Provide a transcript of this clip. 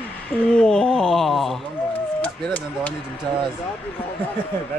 Whoa. It's better than the one in Mutavazi.